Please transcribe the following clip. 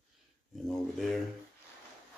And over there.